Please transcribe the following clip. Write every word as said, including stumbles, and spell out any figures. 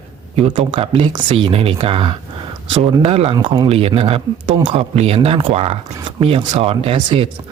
อยู่ตรงกับเลข สี่นาฬิกา ส่วนด้านหลังของเหรียญนะครับ ตรงขอบเหรียญด้านขวา มีอักษร Asset.